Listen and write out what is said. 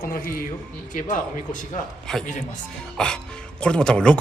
この日に行けばおみこしが見れますと。あ、これでも多分。